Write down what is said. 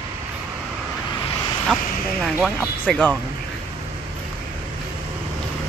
Ốc, đây là quán ốc Sài Gòn.